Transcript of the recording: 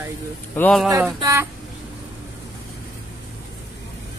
ल ल ल।